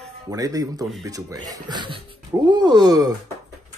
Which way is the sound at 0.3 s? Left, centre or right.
Centre.